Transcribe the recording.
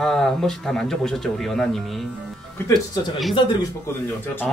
한 번씩 다 만져보셨죠, 우리 연하님이. 그때 진짜 제가 인사드리고 싶었거든요. 제가.